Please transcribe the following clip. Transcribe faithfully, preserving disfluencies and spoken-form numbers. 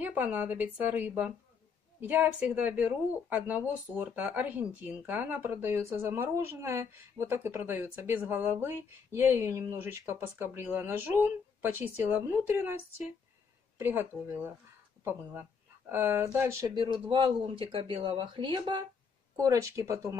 Мне понадобится рыба. Я всегда беру одного сорта, аргентинка. Она продается замороженная, вот так и продается, без головы. Я ее немножечко поскоблила ножом, почистила внутренности, приготовила, помыла. Дальше беру два ломтика белого хлеба, корочки потом.